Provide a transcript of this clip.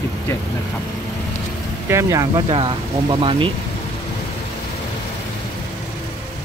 17 นะครับ แก้มยางก็จะอมประมาณนี้